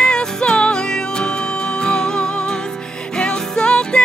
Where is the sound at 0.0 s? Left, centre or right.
Left.